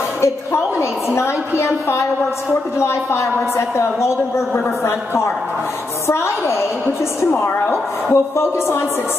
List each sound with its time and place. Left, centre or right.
0.2 s a woman's voice: left
7.2 s a woman's voice: left
8.1 s a woman's voice: left